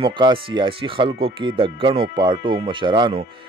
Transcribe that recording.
موقع سیاسي خلکو کې د ګڼو پارټو مشرانو.